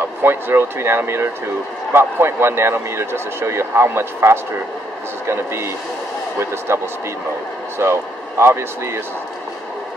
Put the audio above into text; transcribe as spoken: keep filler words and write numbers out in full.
zero point zero two nanometer to about zero point one nanometer, just to show you how much faster this is gonna be with this double speed mode. So obviously it's